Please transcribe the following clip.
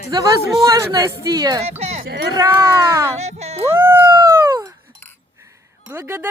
За возможности! Ура! У! Благодарю!